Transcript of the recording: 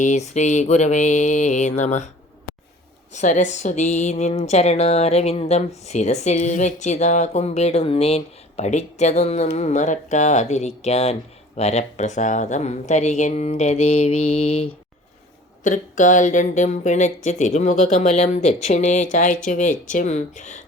ശ്രീ ഗുരവേ നമഃ. സരസ്വതീ നിൻ ചരണാരവിന്ദം ശിരസിൽ വെച്ചിതാ കുമ്പിടുന്നേൻ. പഠിച്ചതൊന്നും മറക്കാതിരിക്കാൻ വരപ്രസാദം തരികെന്റെ ദേവി. തൃക്കാൽ രണ്ടും പിണച്ച് തിരുമുഖ കമലം ദക്ഷിണേ ചായ്ച്ചു വെച്ചും.